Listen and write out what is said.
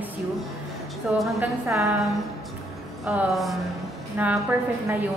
You. So, hanggang sa na perfect na yung